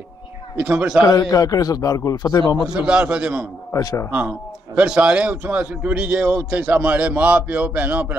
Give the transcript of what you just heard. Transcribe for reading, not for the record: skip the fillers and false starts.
اتھوں پھر سارے کہڑے سردار کول؟ فتح محمد کول؟ سردار فتح محمد۔ اچھا۔ ہاں۔ پھر سارے اتھوں اس ٹری گئے، او اتھے ماڑے ماں پیو، بھیناں، بھرا۔